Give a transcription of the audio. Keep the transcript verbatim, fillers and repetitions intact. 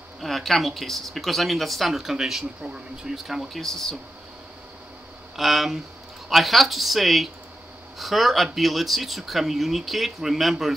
uh, camel cases, because I mean that's standard convention in programming to use camel cases. So um, I have to say her ability to communicate, remember.